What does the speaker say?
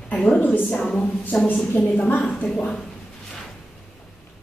Allora dove siamo? Siamo sul pianeta Marte qua.